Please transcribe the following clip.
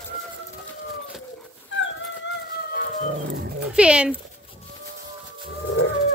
Finn.